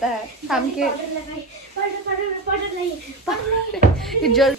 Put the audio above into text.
है हमके। पाउडर लगाई, पाउडर पाउडर लाइए, पाउडर लाइए। जल्द।